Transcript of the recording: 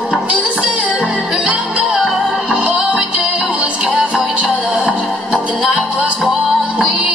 Innocent, remember, all we did was care for each other. But the night was warm, we.